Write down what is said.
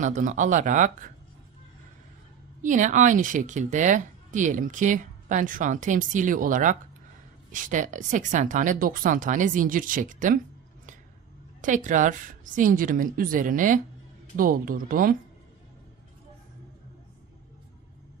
Kanadını alarak yine aynı şekilde diyelim ki ben şu an temsili olarak işte 80 tane 90 tane zincir çektim. Tekrar zincirimin üzerini doldurdum.